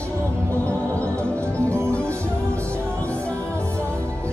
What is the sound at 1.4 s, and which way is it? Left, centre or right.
Music, right.